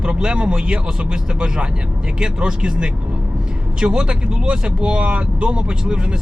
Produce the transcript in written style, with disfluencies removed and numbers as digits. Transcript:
Проблема — моє особисте бажання, яке трошки зникнуло. Чого так відбулося? Бо вдома почали вже.